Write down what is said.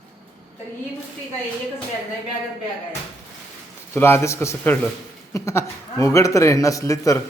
तर ही नुसती काय एकच बॅग नाही, बॅगच बॅग आहे. तुला आधीच कसं कळलं? उघड तर आहे, नसली तर.